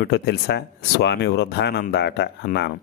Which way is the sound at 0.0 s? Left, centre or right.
Left.